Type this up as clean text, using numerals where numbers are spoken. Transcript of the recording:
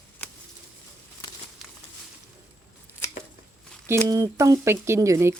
กินต้องไปกินอยู่ใน